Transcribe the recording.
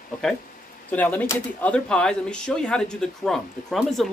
Okay? So now let me get the other pies. Let me show you how to do the crumb. The crumb is a